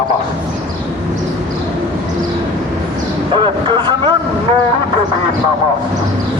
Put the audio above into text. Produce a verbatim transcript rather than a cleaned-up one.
Namaz. Evet, gözümün nuru dediğim namaz.